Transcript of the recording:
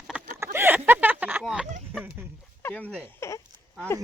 ચીકો કેમ છે? આંખ.